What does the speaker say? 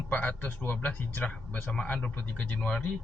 412 Hijrah bersamaan 23 Januari.